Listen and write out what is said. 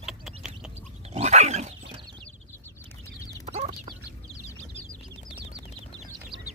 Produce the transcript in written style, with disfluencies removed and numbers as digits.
(no speech)